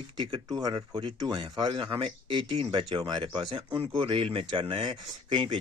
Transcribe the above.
Ticket 242 है। For example हमें 18 बच्चे हमारे पास हैं, उनको रेल में चढ़ना है कहीं पे।